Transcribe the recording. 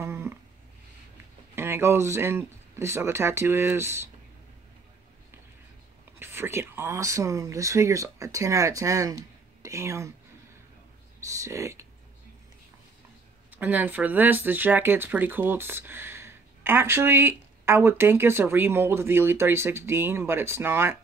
And it goes in, this other tattoo is freaking awesome. This figure's a 10 out of 10. Damn. Sick. And then for this jacket's pretty cool. It's actually, I would think it's a remold of the Elite 36 Dean, but it's not.